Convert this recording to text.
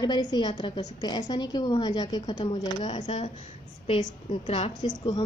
बार इससे यात्रा कर सकते हैं। ऐसा नहीं कि वो वहाँ जाके ख़त्म हो जाएगा। ऐसा स्पेस क्राफ्ट जिसको हम।